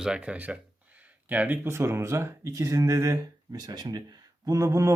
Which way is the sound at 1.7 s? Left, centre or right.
Right.